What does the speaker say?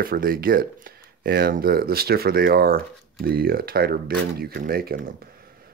Stiffer they get. And the stiffer they are, the tighter bend you can make in them.